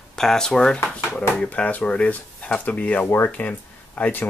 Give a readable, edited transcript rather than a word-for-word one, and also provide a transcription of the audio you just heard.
Password, whatever your password is, have to be a working iTunes.